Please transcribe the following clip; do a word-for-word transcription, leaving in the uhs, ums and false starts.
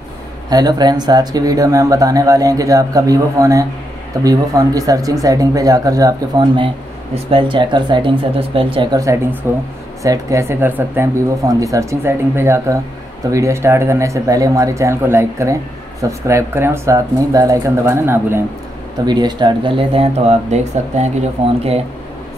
Hello friends, आज के video में हम बताने वाले हैं कि जो आपका वीवो फ़ोन है तो वीवो फ़ोन की सर्चिंग सेटिंग पे जाकर जो आपके फ़ोन में spell checker settings है तो spell checker settings को सेट कैसे कर सकते हैं वीवो फ़ोन की सर्चिंग सेटिंग पे जाकर। तो वीडियो स्टार्ट करने से पहले हमारे चैनल को लाइक करें, सब्सक्राइब करें और साथ में ही बेल आइकन दबाना ना भूलें। तो वीडियो स्टार्ट कर लेते हैं। तो आप देख सकते हैं कि जो फ़ोन के।